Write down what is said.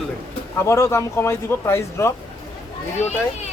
আবারও দাম কমাই দিব, প্রাইস ড্রপ ভিডিওটায়।